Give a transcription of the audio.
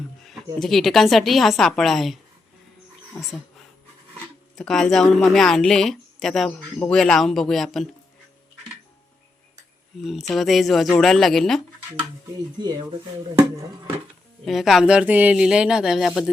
म्हणजे कीटकांसाठी हा सापळा आहे असं. तर काल जाऊन मग मी आणले ते, आता बघूया, लावून बघूया आपण. सगळं ते जोडायला लागेल ना? ते इझी आहे, एवढं काय एवढं हे नाही. या कागदावर ते लिहिलंय ना, त्या पद्धतीने.